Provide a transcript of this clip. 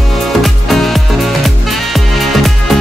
(no speech)